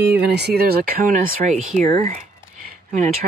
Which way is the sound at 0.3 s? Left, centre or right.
Right.